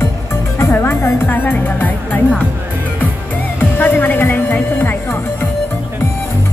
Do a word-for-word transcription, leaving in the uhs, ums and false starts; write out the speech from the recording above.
喺台灣帶帶翻嚟嘅禮禮物。多謝我哋嘅靚仔鐘大哥。